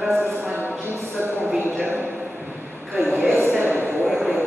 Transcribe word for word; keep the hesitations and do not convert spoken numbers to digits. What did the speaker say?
Să mai muncim, să convingem că este nevoie de.